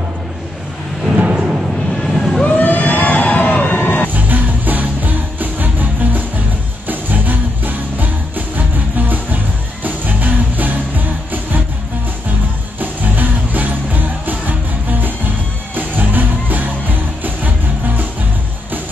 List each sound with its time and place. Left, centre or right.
1.1 s a sound: centre
2.0 s vehicle: centre
2.5 s crowd: left
4.1 s music: right
12.8 s music: right